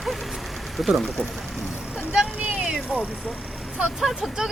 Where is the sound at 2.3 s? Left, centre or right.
Right.